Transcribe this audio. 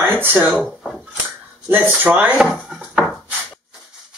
Right, so let's try.